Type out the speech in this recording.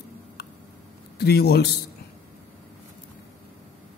3 volts.